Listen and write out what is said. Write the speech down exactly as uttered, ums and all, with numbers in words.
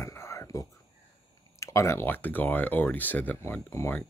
Don't know. Look, I don't like the guy. I already said that on my, on my